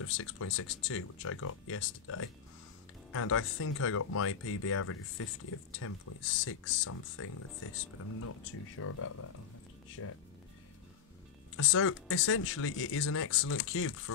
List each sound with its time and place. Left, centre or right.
0.0 s speech: left
11.5 s speech: left